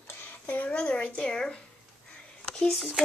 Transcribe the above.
And my brother right there, he's just